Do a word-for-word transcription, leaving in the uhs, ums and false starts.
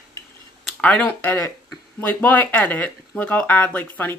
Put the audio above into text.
I don't edit. Like, well, I edit. Like, I'll add, like, funny